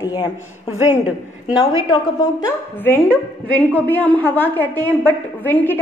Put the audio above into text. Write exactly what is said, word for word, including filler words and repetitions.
है। Wind, now we talk about the wind. Wind को भी हम हवा कहते हैं, बट विंड की।